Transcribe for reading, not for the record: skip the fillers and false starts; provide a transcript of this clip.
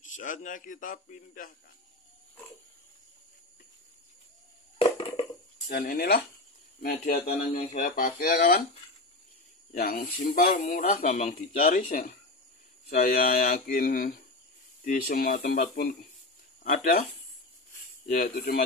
Saatnya kita pindahkan. Dan inilah media tanam yang saya pakai ya kawan. Yang simpel, murah, gampang dicari. Saya yakin di semua tempat pun ada, yaitu cuma.